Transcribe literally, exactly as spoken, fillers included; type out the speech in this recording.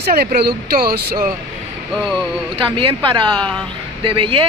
De productos uh, uh, también para de belleza.